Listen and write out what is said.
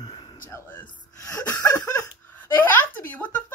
Jealous. They have to be. What the